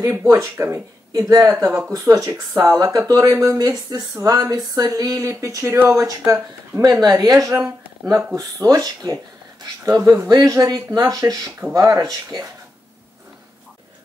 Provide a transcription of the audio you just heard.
Грибочками. И для этого кусочек сала, который мы вместе с вами солили, печеревочка, мы нарежем на кусочки, чтобы выжарить наши шкварочки.